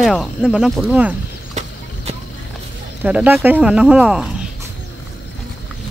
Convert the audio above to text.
Nên bảo nó phụ luôn. Rồi đó cái mà nó lo.